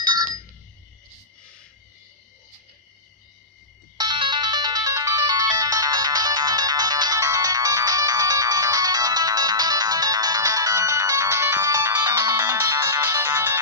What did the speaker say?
(no speech)